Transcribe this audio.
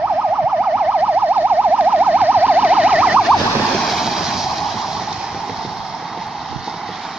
(no speech)